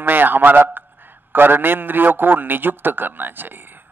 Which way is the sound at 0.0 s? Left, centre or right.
Right.